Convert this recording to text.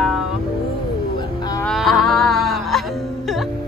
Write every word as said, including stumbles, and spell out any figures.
Ooh. Ah.